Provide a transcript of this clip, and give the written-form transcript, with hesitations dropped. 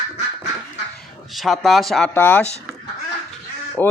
27, 28।